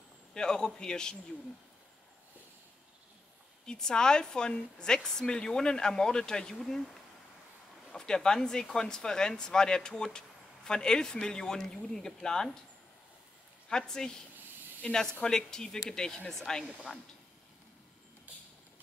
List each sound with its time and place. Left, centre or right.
0.3 s a woman's voice: centre
3.6 s a woman's voice: centre
13.7 s a woman's voice: centre